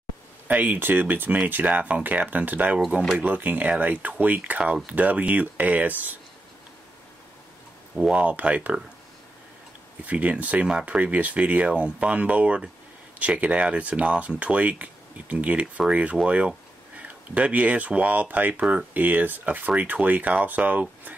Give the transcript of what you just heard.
Hey YouTube, it's Mitch at iPhone Captain. Today we're going to be looking at a tweak called WS Wallpaper. If you didn't see my previous video on Funboard, check it out. It's an awesome tweak. You can get it free as well. WS Wallpaper is a free tweak also.